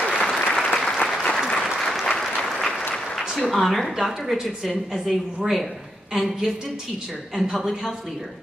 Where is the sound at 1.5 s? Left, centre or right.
Left.